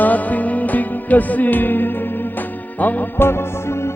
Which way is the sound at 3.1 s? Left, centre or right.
Left.